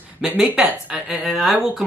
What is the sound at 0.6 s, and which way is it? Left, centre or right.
Speech, centre.